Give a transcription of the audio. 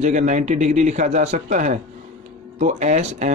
जगह 90 डिग्री लिखा जा सकता है। तो